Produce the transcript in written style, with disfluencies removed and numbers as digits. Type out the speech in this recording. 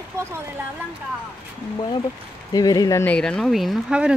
Esposo de la blanca. Bueno, pues, de ver, y la negra no vino. A ver.